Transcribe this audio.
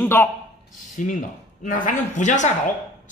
刀。七名刀，那反正不讲啥刀。